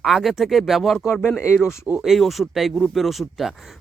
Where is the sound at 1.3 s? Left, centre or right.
Left.